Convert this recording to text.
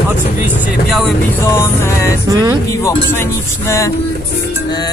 Oczywiście biały bizon, czyli piwo pszeniczne.